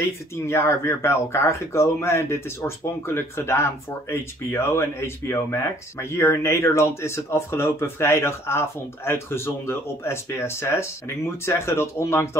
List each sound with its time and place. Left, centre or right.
0.5 s speech: left